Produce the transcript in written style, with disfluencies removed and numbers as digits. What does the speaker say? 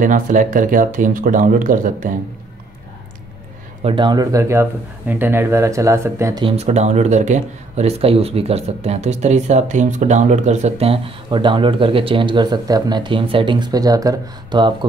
लेना सेलेक्ट करके आप थीम्स को डाउनलोड कर सकते हैं और डाउनलोड करके आप इंटरनेट वगैरह चला सकते हैं थीम्स को डाउनलोड करके, और इसका यूज़ भी कर सकते हैं। तो इस तरीके से आप थीम्स को डाउनलोड कर सकते हैं और डाउनलोड करके चेंज कर सकते हैं अपने थीम सेटिंग्स पे जाकर। तो आपको।